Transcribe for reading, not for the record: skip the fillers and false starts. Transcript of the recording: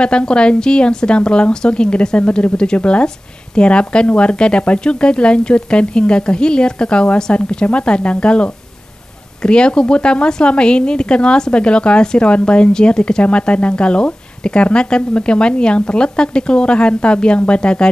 Batang Kuranji yang sedang berlangsung hingga Desember 2017, diharapkan warga dapat juga dilanjutkan hingga ke hilir ke kawasan Kecamatan Nanggalo. Griya Kubu Tama selama ini dikenal sebagai lokasi rawan banjir di Kecamatan Nanggalo, dikarenakan pemukiman yang terletak di Kelurahan Tabiang Badaga